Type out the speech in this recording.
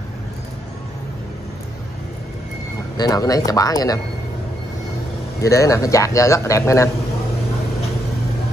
Để nào cái nấy chà bá nha anh em. Vậy để nè, nó chạc ra rất là đẹp nha anh em.